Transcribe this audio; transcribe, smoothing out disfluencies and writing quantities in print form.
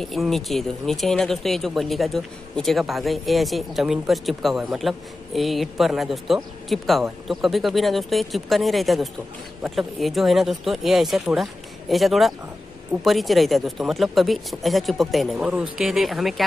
नीचे है ना दोस्तों, ये जो बल्ली का जो नीचे का भाग है ये ऐसे ज़मीन पर चिपका हुआ है, मतलब ये ईंट पर ना दोस्तों चिपका हुआ है। तो कभी कभी ना दोस्तों ये चिपका नहीं रहता दोस्तों, मतलब ये जो है ना दोस्तों ये ऐसा थोड़ा ऊपर ही रहता है दोस्तों, मतलब कभी ऐसा चिपकता ही नहीं। और उसके लिए हमें क्या